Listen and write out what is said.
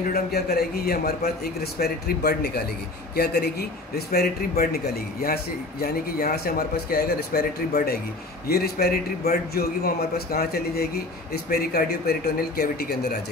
Endoderm क्या करेगी, ये हमारे पास एक रिस्पिरेटरी बड निकालेगी। क्या करेगी, रिस्पिरेटरी बड निकालेगी। यहाँ से, यानी कि यहाँ से हमारे पास क्या आएगा, रिस्पिरेटरी बड आएगी। ये रिस्पिरेटरी बड जो होगी वो हमारे पास कहाँ चली जाएगी, इस पेरिकार्डियो पेरिटोनियल कैविटी के अंदर आ जाएगी।